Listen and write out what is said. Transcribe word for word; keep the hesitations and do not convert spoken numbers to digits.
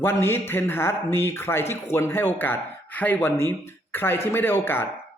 วันนี้เทนฮากมีใครที่ควรให้โอกาสให้วันนี้ ใครที่ไม่ได้โอกาส